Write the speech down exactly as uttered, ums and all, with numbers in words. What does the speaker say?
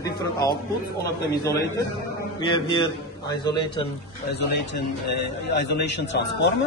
Different outputs, all of them isolated. We have here isolation, isolation, uh, isolation transformer.